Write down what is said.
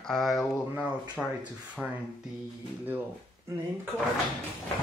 I will now try to find the little name card.